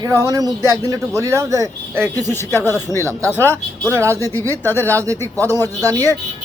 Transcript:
রহমানের মুখ দিয়ে একদিন একটু বলিলাম যে কিছু শিক্ষার কথা শুনিলাম। তাছাড়া কোনো রাজনীতিবিদ তাদের রাজনৈতিক পদমর্যাদা নিয়ে।